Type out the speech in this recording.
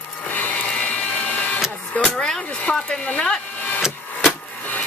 As it's going around, just pop in the nut.